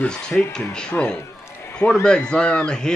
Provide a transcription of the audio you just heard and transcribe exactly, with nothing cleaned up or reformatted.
Take control. Quarterback Zion